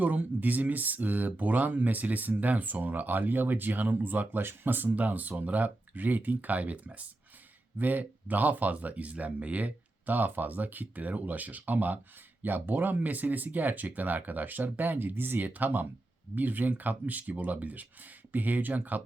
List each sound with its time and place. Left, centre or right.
0.0 s speech: right